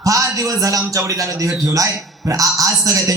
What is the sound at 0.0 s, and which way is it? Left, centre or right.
Speech, right.